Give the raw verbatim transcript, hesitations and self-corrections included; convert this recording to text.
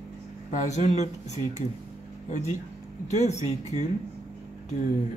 par un autre véhicule. On dit deux véhicules de.